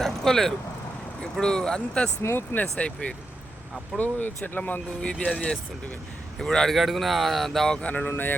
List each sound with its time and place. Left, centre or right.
0.0 s speech: centre
2.2 s speech: left
2.7 s speech: centre
3.9 s speech: left
5.0 s speech: centre
7.8 s speech: left